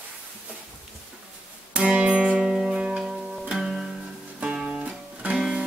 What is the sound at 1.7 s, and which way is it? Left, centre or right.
Guitar, centre.